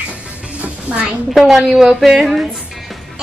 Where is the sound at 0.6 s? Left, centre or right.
Right.